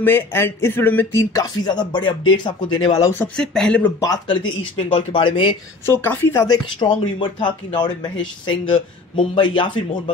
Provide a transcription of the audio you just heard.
में एंड इस वीडियो में तीन काफी ज्यादा बड़े अपडेट्स आपको देने वाला हूँ। सबसे पहले हम लोग बात कर लेते हैं ईस्ट बंगाल के बारे में। काफी ज्यादा एक स्ट्रॉन्ग रूमर था कि नाओरेम महेश सिंह मुंबई या फिर मोहन।